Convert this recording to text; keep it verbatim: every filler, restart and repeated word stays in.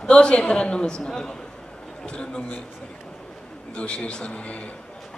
दो शेर तरन्नुम में सुना दो। तरन्नुम में दो शेर सुनिए।